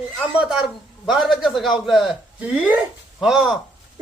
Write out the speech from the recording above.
আম্মা তার বাইরে গেছে গাঁও। কি? হ্যাঁ।